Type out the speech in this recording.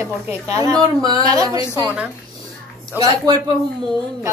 Porque Es normal, cada persona, cada cuerpo es un mundo.